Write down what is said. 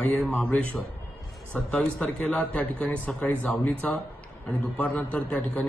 आहे महाबळेश्वर. 27 तारखेला त्या ठिकाणी सकाळी जावलीचा आणि दुपारनंतर त्या ठिकाणी.